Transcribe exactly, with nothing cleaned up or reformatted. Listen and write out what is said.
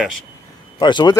All right, so with